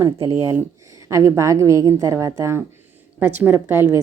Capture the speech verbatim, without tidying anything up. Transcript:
మనకు తెలియాలి. అవి బాగా వేగిన తర్వాత పచ్చిమిరపకాయలు.